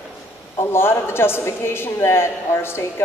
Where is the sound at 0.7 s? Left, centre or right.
Left.